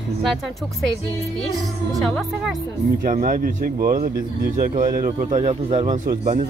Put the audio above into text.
Zaten çok sevdiğimiz bir iş. İnşallah seversiniz. Mükemmel bir içerik. Bu arada biz Birce Akalay'la röportaj yaptığımız Ervan soruyoruz. Ben ne